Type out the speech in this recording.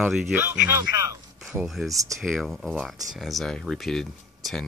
You get pull his tail a lot, as I repeated 10